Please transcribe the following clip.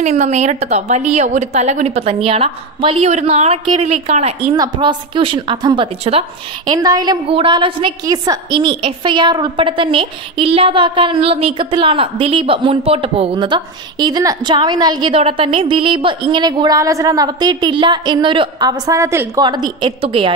ഇന്ന് നേരിട്ടത് വലിയ ഒരു തലകുനിപ്പ് തന്നെയാണ്. വലിയൊരു നാണക്കേടിലേക്കാണ് ഇന്ന് പ്രോസിക്യൂഷൻ അധംപതിച്ചത്. എന്തായാലും ഗൂഢാലോചന കേസ് ഇനി FIR ഉൾപ്പെടെ തന്നെ ഇല്ലാതാക്കാനുള്ള നീക്കത്തിലാണ് ദിലീപ് മുൻപോട്ട് പോകുന്നത്. ഇതിന് ജാമ്യം നൽകിയതോടെ തന്നെ ദിലീപ് ഇങ്ങനെ ഗൂഢാലോചന നടത്തിയിട്ടില്ല എന്നൊരു അവസാനത്തിൽ കോടതി എത്തുകയായിരുന്നു.